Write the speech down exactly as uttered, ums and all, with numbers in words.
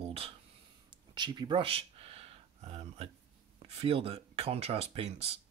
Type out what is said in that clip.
Old cheapy brush. Um, I feel that contrast paints